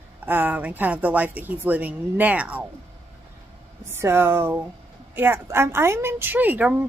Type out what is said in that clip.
And kind of the life that he's living now. So, yeah, I'm intrigued. I'm